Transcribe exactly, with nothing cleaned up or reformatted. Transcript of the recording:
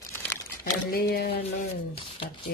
I'm Leah Lawrence Cartier.